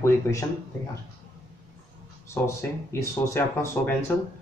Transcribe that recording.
पूरी इक्वेशन तैयार। 100 से ये 100 से आपका 100 कैंसिल।